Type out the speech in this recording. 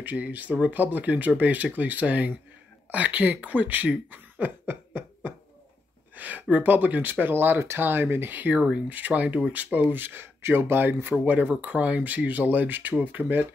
The Republicans are basically saying, I can't quit you. The Republicans spent a lot of time in hearings trying to expose Joe Biden for whatever crimes he's alleged to have committed.